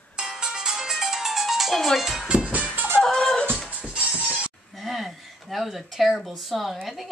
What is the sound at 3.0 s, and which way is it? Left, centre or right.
Music, centre.